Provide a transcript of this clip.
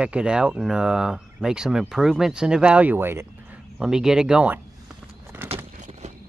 Check it out and make some improvements and evaluate it. Let me get it going.